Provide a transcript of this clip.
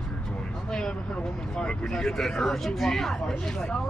I don't think I've ever heard a woman fart. When you get that urge to pee, She's like,